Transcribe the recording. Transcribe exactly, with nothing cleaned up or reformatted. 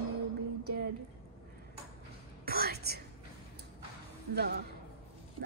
May be dead, but the.